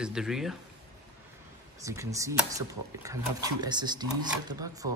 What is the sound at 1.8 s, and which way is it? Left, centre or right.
Speech, centre.